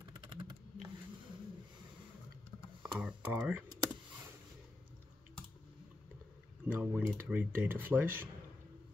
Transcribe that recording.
RR. Now we need to read data flash.